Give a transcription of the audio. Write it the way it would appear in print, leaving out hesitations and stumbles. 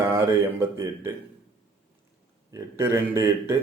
6 88, 828.